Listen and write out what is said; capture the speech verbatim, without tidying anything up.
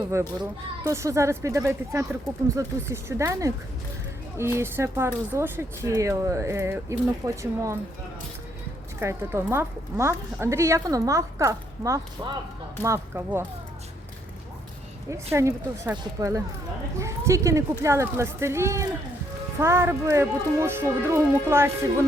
Вибору. То, що зараз піде в Епіцентр, купимо Златусі щоденник і ще пару зошитів, е, і воно хочемо. Чекайте, то мав, мав. Андрій, як воно? Мавка? Мавка. Мавка, во. І все, нібито все купили. Тільки не купляли пластилін, фарби, бо тому що в другому класі вони.